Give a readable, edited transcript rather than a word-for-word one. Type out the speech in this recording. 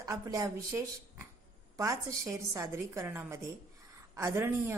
आपल्या विशेष 5 शेर सादरीकरणामध्ये आदरणीय.